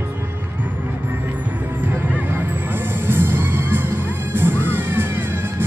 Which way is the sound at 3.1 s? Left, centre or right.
Right.